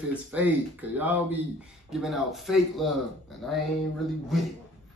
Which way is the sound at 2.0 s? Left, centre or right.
Centre.